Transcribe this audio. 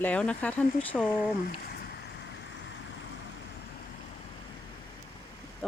แล้วนะคะท่านผู้ชม